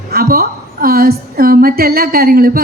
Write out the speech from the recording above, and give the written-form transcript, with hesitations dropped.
അപ്പോൾ മറ്റെല്ലാ കാര്യങ്ങളും ഇപ്പോൾ.